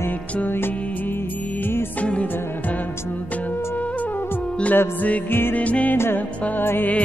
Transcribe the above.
कोई सुन रहा होगा, लफ्ज गिरने न पाए।